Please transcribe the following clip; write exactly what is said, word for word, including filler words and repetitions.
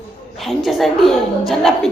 ह्यांच्यासाठी आहे ज्यांना.